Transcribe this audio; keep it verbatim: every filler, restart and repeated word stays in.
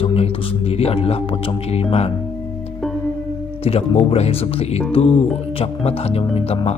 Pocongnya itu sendiri adalah pocong kiriman. Tidak mau berakhir seperti itu, Cak Mat hanya meminta maaf.